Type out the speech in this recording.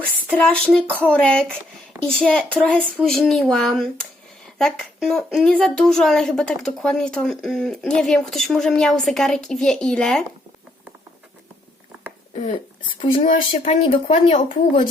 Straszny korek i się trochę spóźniłam. Tak, no nie za dużo, ale chyba tak dokładnie to nie wiem, ktoś może miał zegarek i wie ile. Spóźniła się pani dokładnie o pół godziny.